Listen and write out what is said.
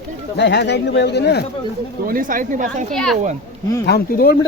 नाही, ह्या साईडने पाहिजे ना. दोन्ही साईडने बसायचं रोहन. थांब तू 2 मिनिटं.